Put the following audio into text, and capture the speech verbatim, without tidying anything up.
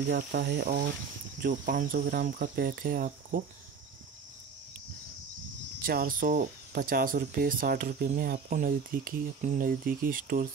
जाता है। और जो पाँच सौ ग्राम का पैक है आपको चार सौ पचास रुपये साठ रुपये में आपको नज़दीकी अपने नज़दीकी स्टोर।